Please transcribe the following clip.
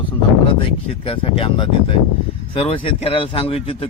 परत एक शेतकऱ्यासाठी अंदाज देत आहे. सर्व शेतकऱ्याला सांगू इच्छितो.